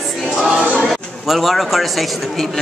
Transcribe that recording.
Well, what I've got to say to the people.